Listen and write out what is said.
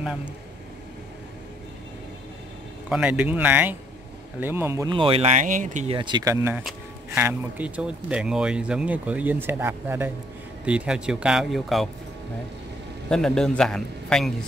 Con này đứng lái, nếu mà muốn ngồi lái thì chỉ cần hàn một cái chỗ để ngồi giống như của yên xe đạp ra đây, tùy theo chiều cao yêu cầu. Đấy. Rất là đơn giản, phanh thì.